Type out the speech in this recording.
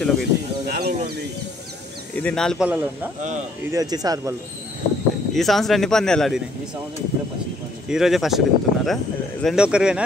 ఇది 4 పళ్ళలో ఉందా? ఇది వచ్చేసి 6 పళ్ళు. ఈ సంవత్సరం ఎన్ని పందాలు ఆడినాయి? ఈ రోజే ఫస్ట్ దిగుతున్నారా? రెండో ఒక్కరివేనా?